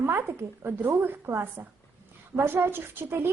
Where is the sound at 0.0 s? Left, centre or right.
Right.